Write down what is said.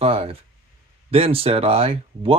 5. Then said I, Woe!